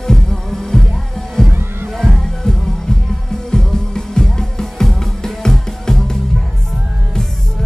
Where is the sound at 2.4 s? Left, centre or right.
Left.